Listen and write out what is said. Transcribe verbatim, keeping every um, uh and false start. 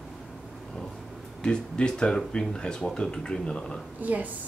Oh. This, this terrapin has water to drink or not? Yes.